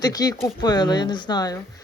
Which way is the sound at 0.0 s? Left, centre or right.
Centre.